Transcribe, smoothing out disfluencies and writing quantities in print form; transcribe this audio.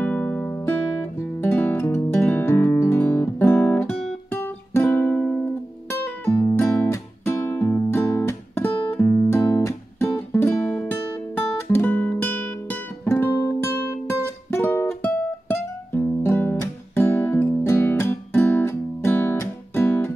(no speech)